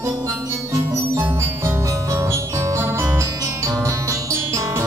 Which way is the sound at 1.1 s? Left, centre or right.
Right.